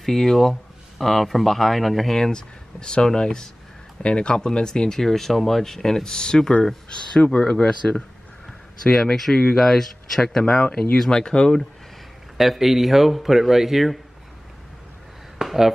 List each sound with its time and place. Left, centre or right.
0.0 s speech: centre
11.1 s speech: left
12.4 s speech: centre
15.3 s a sound: centre